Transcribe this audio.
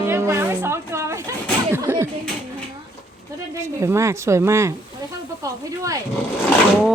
เลี้ยงหมาไว้สองตัวไว้ สวยมากสวยมาก ได้เข้าประกอบให้ด้วย โอ้